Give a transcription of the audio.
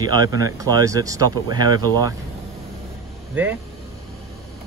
Open it, close it, stop it however you like. There.